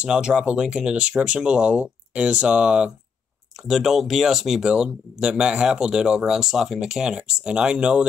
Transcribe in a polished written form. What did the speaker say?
And I'll drop a link in the description below, is the Don't BS Me build that Matt Happel did over on Sloppy Mechanics. And I know